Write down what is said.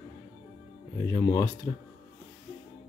Aí já mostra.